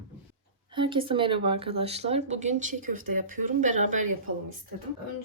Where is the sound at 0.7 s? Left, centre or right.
Centre.